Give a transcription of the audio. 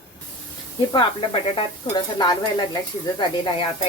हे पहा, आपला बटाटा थोडासा लाल व्हायला लागला, शिजत आलेला आहे. आता.